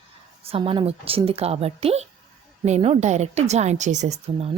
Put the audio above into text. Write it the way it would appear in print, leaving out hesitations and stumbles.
సమానం వచ్చింది కాబట్టి నేను డైరెక్ట్ జాయింట్ చేసేస్తున్నాను.